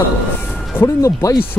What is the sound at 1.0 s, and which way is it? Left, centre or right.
Speech, left.